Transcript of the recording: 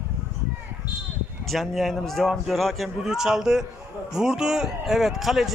Canlı yayınımız devam ediyor. Hakem düdüğü çaldı. Vurdu. Evet, kaleci.